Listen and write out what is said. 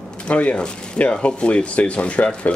Oh yeah, yeah. Hopefully it stays on track for